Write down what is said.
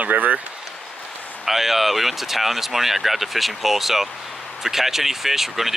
The river. We went to town this morning. I grabbed a fishing pole, so if we catch any fish, we're going to